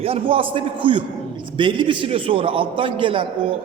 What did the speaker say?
Yani bu aslında bir kuyu. Belli bir süre sonra alttan gelen o